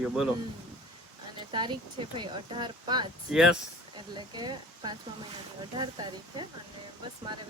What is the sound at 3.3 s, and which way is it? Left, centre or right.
Speech, centre.